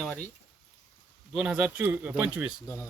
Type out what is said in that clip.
जानेवारी 2025. 2000.